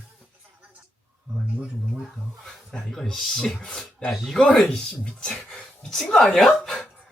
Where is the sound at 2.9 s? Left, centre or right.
Centre.